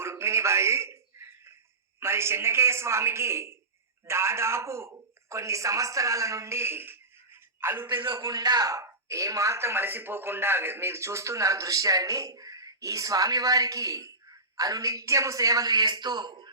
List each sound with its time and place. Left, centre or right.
0.0 s a sound: right
2.0 s a man's voice: right
8.1 s speech: right